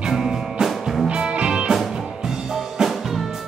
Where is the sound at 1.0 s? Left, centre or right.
Right.